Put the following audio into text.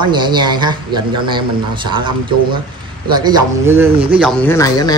Nó nhẹ nhàng ha, dành cho anh em mình sợ âm chuông á. Là cái dòng như những cái dòng như thế này anh em.